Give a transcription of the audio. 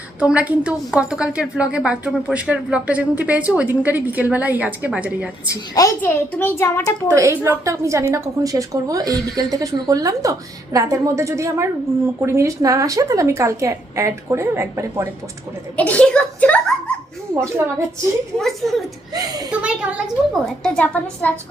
তোমরা কিন্তু গতকালকের ব্লগে বাথরুমের পরিষ্কার ব্লগটা যেদিনকে পেয়েছো, ওই দিনকারই বিকেলবেলা এই আজকে বাজারে যাচ্ছি। এই যে তুমি এই জামাটা তো এই ব্লগটা আমি জানি না কখন শেষ করব, এই বিকেল থেকে শুরু করলাম তো রাতের মধ্যে যদি আমার 20 মিনিট না আসে তাহলে আমি কালকে অ্যাড করে একবারে পরে পোস্ট করে দেবো। এটা কি করছো? মশলা মাখাচ্ছি। তোমায় কেমন লাগছে বলবো? একটা জাপানিজ।